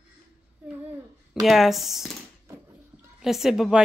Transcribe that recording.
Yes. Let's say bye-bye.